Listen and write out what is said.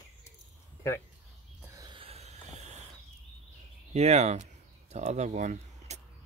Okay. Yeah, the other one.